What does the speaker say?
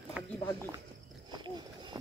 भागी भागी।